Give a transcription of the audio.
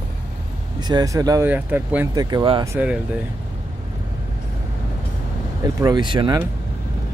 Y hacia ese lado ya está el puente que va a ser el de el provisional.